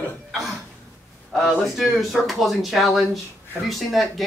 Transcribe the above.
Let's do circle closing challenge. Have you seen that game?